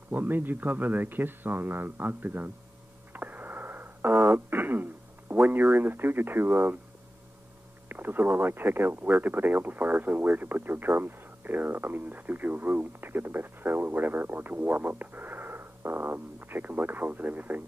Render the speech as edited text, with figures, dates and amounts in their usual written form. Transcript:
What made you cover the Kiss song on Octagon? When you're in the studio to sort of like check out where to put the amplifiers and where to put your drums, I mean, in the studio room to get the best sound or whatever, or to warm up, check the microphones and everything.